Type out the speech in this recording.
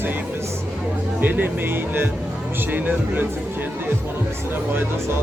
El emeğiyle bir şeyler üretip kendi ekonomisine fayda.